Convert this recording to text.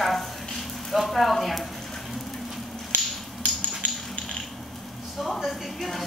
Kas vēl pelniem. Stundas tik.